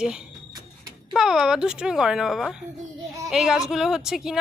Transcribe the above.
বাবা বাবা দুষ্টুমি করে না বাবা। এই গাছগুলো হচ্ছে কিনা।